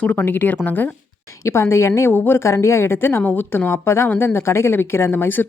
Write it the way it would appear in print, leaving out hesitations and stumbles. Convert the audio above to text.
சூடு பண்ணிக்கிட்டே இருக்கணுங்க. இப்போ அந்த எண்ணெயை ஒவ்வொரு கரண்டியாக எடுத்து நம்ம ஊற்றணும். அப்போ தான் வந்து அந்த கடைகளில் விற்கிற அந்த மைசூர்.